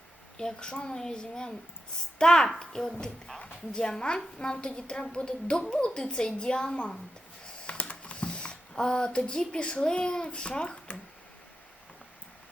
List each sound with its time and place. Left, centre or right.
0.3 s a child's voice: centre
7.4 s computer keyboard: left